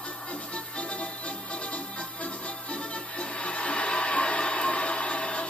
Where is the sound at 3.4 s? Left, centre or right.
Left.